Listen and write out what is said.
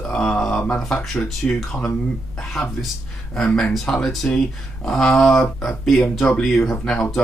Manufacturer to kind of have this mentality. BMW have now done.